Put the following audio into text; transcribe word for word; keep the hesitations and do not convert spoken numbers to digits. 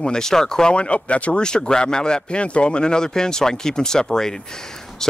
When they start crowing, oh, that's a rooster, grab them out of that pen, throw them in another pen so I can keep them separated. So.